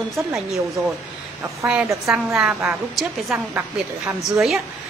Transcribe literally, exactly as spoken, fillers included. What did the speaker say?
Rất là nhiều rồi, khoe được răng ra. Và lúc trước cái răng đặc biệt ở hàm dưới á.